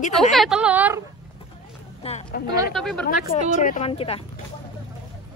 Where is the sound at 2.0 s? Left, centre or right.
Left.